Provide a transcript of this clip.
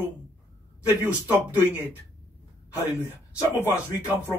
That you stop doing it. Hallelujah. Some of us, we come from